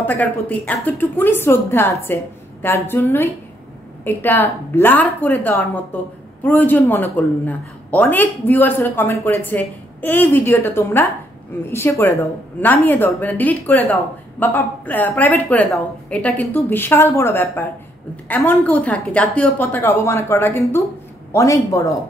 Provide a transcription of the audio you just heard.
পতাকার প্রতি এতটুকুনি শ্রদ্ধা আছে, তার জন্যই এটা ব্লার করে দেওয়ার মতো প্রয়োজন মনে করল না। অনেক ভিউয়ার্স ওরা কমেন্ট করেছে এই ভিডিওটা তোমরা ইসে করে দাও, নামিয়ে দাও, মানে ডিলিট করে দাও বা প্রাইভেট করে দাও। এটা কিন্তু বিশাল বড় ব্যাপার। এমন কেউ থাকে জাতীয় পতাকা অবমাননা করা কিন্তু অনেক বড়।